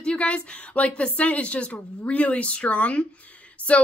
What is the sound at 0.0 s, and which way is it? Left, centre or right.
A woman's voice, left.